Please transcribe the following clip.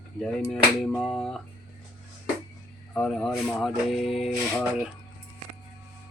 Jay મેલડીમાં, Har Har Mahadev Har.